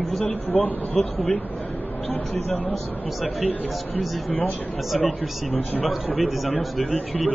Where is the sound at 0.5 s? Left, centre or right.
Left.